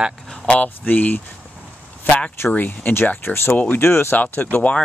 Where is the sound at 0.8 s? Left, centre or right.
Left.